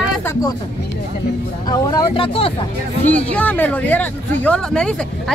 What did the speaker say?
Esta cosa. Ahora otra cosa, si yo me lo viera, si yo me dice,